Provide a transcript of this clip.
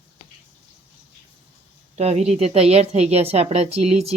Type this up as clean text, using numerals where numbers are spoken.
તો આવી રીતે તૈયાર થઈ ગયા છે આપણા ચીલી.